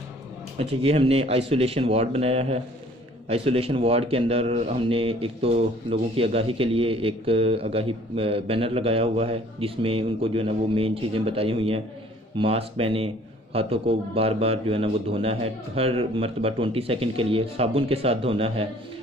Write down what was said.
अच्छा, ये हमने आइसोलेशन वार्ड बनाया है। आइसोलेशन वार्ड के अंदर हमने एक तो लोगों की आगाही के लिए एक आगाही बैनर लगाया हुआ है, जिसमें उनको जो है ना वो मेन चीज़ें बताई हुई हैं। मास्क पहने, हाथों को बार बार जो है ना वो धोना है, हर मरतबा 20 सेकंड के लिए साबुन के साथ धोना है।